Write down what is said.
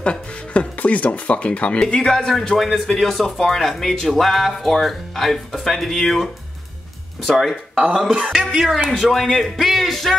Please don't fucking come here. If you guys are enjoying this video so far and I've made you laugh or I've offended you, I'm sorry. If you're enjoying it, be sure